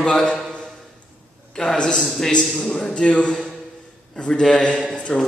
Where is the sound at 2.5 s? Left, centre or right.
Centre.